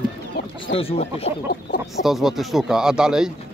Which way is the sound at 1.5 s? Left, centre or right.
Left.